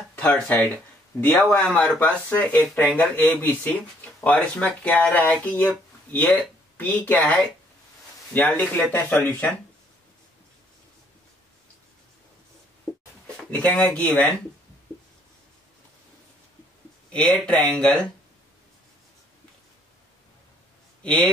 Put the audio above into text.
third side. दिया हुआ है हमारे पास एक ट्रायंगल ABC और इसमें क्या रहा है कि ये P क्या है, यहां लिख लेते हैं सॉल्यूशन, लिखेंगे given a triangle A।